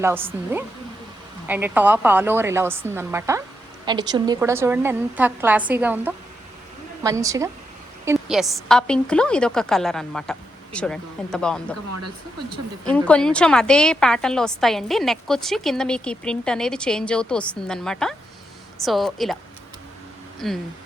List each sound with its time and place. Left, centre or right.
0.0 s a woman's voice: centre
1.5 s a woman's voice: centre
11.9 s speech: right
12.8 s a woman's voice: centre
20.4 s a woman's voice: centre